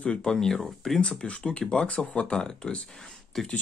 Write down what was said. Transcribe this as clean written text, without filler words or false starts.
По миру. В принципе, штуки баксов хватает. То есть ты в